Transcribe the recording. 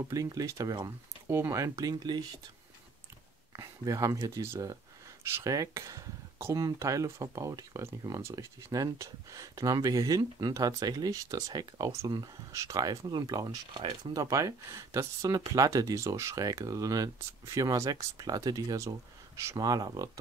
Blinklichter. Wir haben oben ein Blinklicht. Wir haben hier diese schräg krummen Teile verbaut. Ich weiß nicht, wie man sie richtig nennt. Dann haben wir hier hinten tatsächlich das Heck, auch so einen Streifen, so einen blauen Streifen dabei. Das ist so eine Platte, die so schräg ist, also eine 4x6 Platte, die hier so schmaler wird.